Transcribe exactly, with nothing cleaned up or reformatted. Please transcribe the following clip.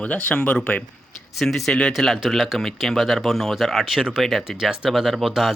हजार शंभर रुपये. सिंधी सेलू येथे लाल तुरीला कमीत कमी बाजारभाव नऊ हजार आठशे रुपये, जास्तीत जास्त बाजारभाव दहा.